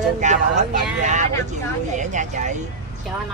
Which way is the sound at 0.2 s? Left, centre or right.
Right.